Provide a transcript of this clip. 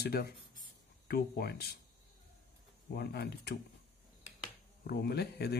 Consider two points 1 and 2. റൂമിലെ ഏതെങ്കിലും.